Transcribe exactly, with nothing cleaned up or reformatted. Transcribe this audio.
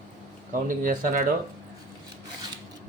Counting చేస్తున్నాడు.